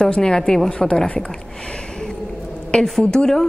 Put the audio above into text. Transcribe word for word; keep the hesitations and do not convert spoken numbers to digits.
Negativos fotográficos. El futuro.